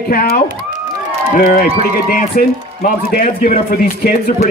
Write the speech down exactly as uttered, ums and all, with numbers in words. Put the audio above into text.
Cow. All right, pretty good dancing. Moms and dads, give it up for these kids. They're pretty.